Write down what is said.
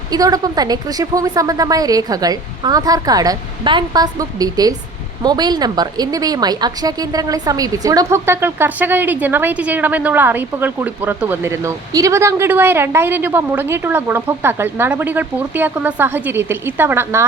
ഇതോടൊപ്പം തന്നെ കൃഷിഭൂമി സംബന്ധമായ രേഖകൾ, Aadhaar card, bank passbook details, mobile number എന്നിവയുമായി അക്ഷയ കേന്ദ്രങ്ങളെ സമീപിച്ച് ഗുണഭോക്താക്കൾ കർഷക ID generate ചെയ്യണമെന്നുള്ള അറിയിപ്പുകൾ കൂടി പുറത്തു വന്നിരുന്നു. 20-ാം ഗഡുവായ 2000 രൂപ മുടങ്ങിയിട്ടുള്ള ഗുണഭോക്താക്കൾ നടപടികൾ പൂർത്തിയാക്കുന്ന സാഹചര്യത്തിൽ ഇത്തവണ.